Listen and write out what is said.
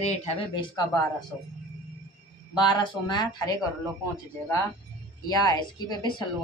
Rate है बेबे इसका 1200, 1200 में थारे घर लो पहुंच जाएगा। या है इसकी बेबे सलवार।